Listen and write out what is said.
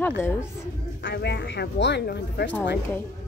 Have those. I have one, I don't have the first one. Okay.